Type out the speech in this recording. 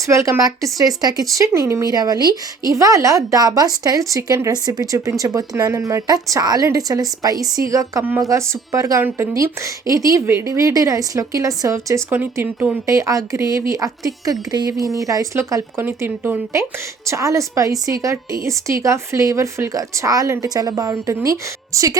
Welcome back to Shreshta Kitchen. నేను మీరావళి. ఇవాళ dhaba style chicken recipe చూపించబోతున్నాను అనమాట. చాలా అంటే చాలా స్పైసీగా, కమ్మగా, సూపర్గా ఉంటుంది. ఇది వేడి వేడి రైస్లోకి ఇలా సర్వ్ చేసుకొని తింటూ ఉంటే, ఆ గ్రేవీ, ఆ థిక్ గ్రేవీని రైస్లో కలుపుకొని తింటూ ఉంటే చాలా స్పైసీగా, టేస్టీగా, ఫ్లేవర్ఫుల్గా చాలా అంటే చాలా బాగుంటుంది. చికెన్.